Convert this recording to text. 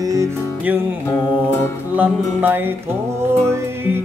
Nhưng một lần này thôi.